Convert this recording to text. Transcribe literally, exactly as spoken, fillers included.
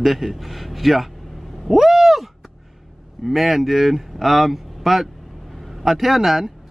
Yeah. Woo! Man, dude. Um, but until then,